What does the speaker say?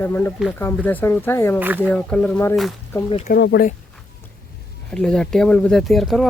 મંડપના કામ બધા શરૂ થાય, એમાં બધે કલર મારીને કમ્પ્લીટ કરવા પડે. એટલે આ ટેબલ બધા તૈયાર કરવા.